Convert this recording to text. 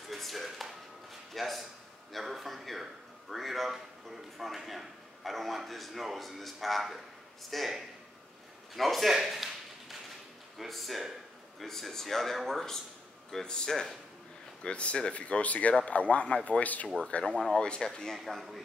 Good sit. Yes, never from here. Bring it up, put it in front of him. I don't want this nose in this pocket. Stay. No sit. Good sit. Good sit. See how that works? Good sit. Good sit. If he goes to get up, I want my voice to work. I don't want to always have to yank on the leash.